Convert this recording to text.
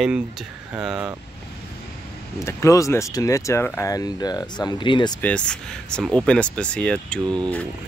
The closeness to nature and some green space, some open space here to